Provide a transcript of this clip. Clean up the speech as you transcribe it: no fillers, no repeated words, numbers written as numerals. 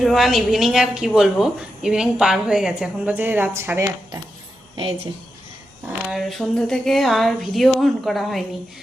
Everyone, evening আর কি বলবো, evening পার হয়ে গেছে, এখন বাজে রাত 8:30। এই যে, আর সন্ধ্যা থেকে আর ভিডিও অন করা হয়নি।